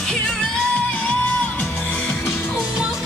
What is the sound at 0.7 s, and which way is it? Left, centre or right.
Music, left.